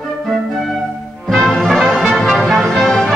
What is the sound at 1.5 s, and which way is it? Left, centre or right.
Music, centre.